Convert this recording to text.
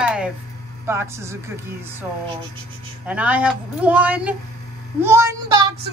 Boxes of cookies sold. And I have one box of